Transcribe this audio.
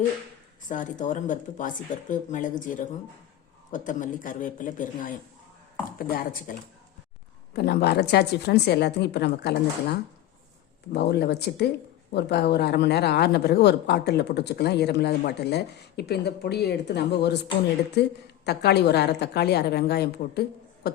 Sorry, துவரம்பருப்பு, பாசிப்பருப்பு, மிளகு, ஜீரகம், கொத்தமல்லி, கருவேப்பிலை, பெருங்காயம். இப்போ இதை அரைச்சிக்கலாம். இப்போ நம்ம அரைச்சாச்சு ஃப்ரெண்ட்ஸ். எல்லாத்துக்கும் இப்போ நம்ம கலந்துக்கலாம். பவுலில் வச்சுட்டு ஒரு அரை மணி நேரம் ஆறின பிறகு ஒரு பாட்டிலில் போட்டு வச்சுக்கலாம், ஈரமில்லாத பாட்டிலில். இப்போ இந்த பொடியை எடுத்து நம்ம ஒரு ஸ்பூன் எடுத்து தக்காளி ஒரு அரை தக்காளி, அரை வெங்காயம் போட்டு.